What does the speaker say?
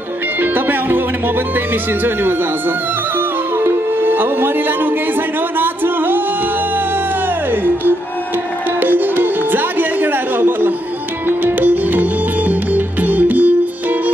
तपाईँ आउनुभयो भने म पनि त्यही मिसिन्छु अनि मजा आउँछ। अब मरिलानु केही छैन हो, नाच्नु हो। जागे केटाहरू अब बल्ल।